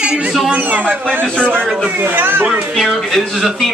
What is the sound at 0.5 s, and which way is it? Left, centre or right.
Speech, right.